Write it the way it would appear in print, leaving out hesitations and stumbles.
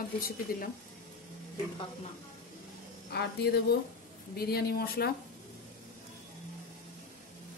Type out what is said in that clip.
দু ছিপি দিলাম, দু ঢাকনা। আর দিয়ে দেবো বিরিয়ানি মশলা।